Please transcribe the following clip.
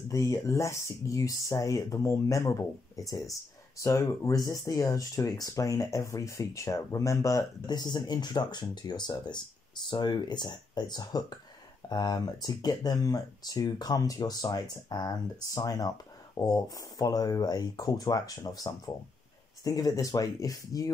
The less you say, the more memorable it is. So resist the urge to explain every feature. Remember, this is an introduction to your service. So it's a hook to get them to come to your site and sign up or follow a call to action of some form. Think of it this way. If you